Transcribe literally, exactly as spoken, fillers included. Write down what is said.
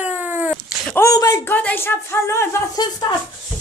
Oh mein Gott, ich hab verloren. Was ist das?